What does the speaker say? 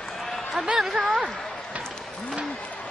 Almeno mi sono.